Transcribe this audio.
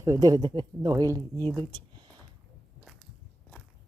Диви, диви, диви, ноги їдуть.